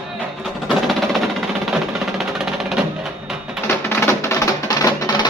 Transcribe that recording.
(no speech)